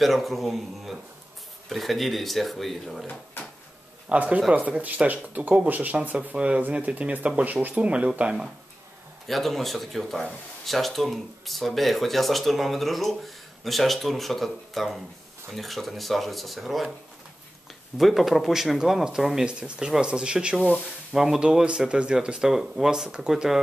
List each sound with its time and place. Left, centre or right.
0.0 s speech: centre
4.1 s speech: centre
9.3 s speech: centre
17.9 s speech: centre